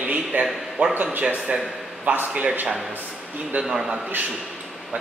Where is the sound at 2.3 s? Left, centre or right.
Right.